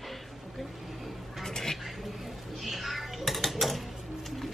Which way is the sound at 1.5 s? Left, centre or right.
Centre.